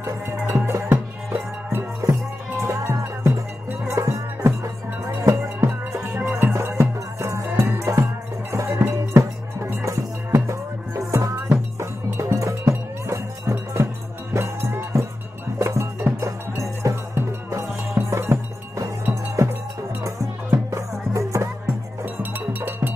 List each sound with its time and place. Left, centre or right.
0.0 s music: right
2.0 s music: right
20.7 s music: right
22.0 s music: right